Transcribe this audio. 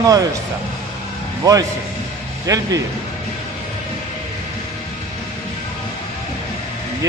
Становишься. 8. Терпи.